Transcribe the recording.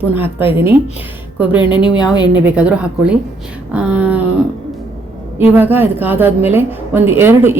Spoon ಹಾಕ್ತಾಯಿದ್ದೀನಿ ಕೊಬ್ಬರಿ ಎಣ್ಣೆ. ನೀವು ಯಾವ ಎಣ್ಣೆ ಬೇಕಾದರೂ ಹಾಕ್ಕೊಳ್ಳಿ. ಇವಾಗ ಇದು ಕಾದಾದಮೇಲೆ ಒಂದು 2.